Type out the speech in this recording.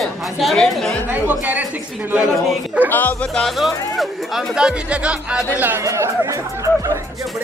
नहीं, वो कह रहे 6 ले लो। आप बता दो, हमजा की जगह आदिल आ गया।